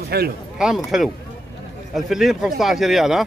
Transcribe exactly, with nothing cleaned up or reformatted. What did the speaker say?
حلو. حامض حلو. الفلين ب خمسة عشر ريال. ها.